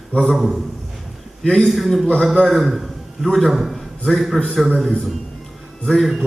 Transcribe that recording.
Лозовым. Я искренне благодарен людям за их профессионализм, за их